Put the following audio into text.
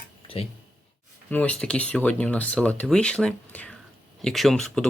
Цей. Ну, ось такі сьогодні у нас салати вийшли. Якщо вам сподобалося,